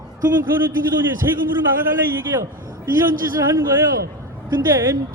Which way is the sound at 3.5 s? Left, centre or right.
Right.